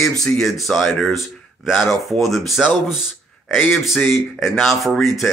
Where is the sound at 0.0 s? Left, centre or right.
Centre.